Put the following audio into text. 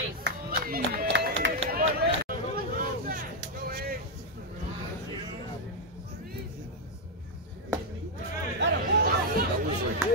That was like.